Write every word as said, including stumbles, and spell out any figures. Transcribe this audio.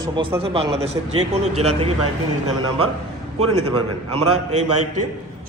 অবস্থা আছে। বাংলাদেশের যে কোনো জেলা থেকে বাইকটি নিজ নামে নাম্বার করে নিতে পারবেন। আমরা এই বাইকটি।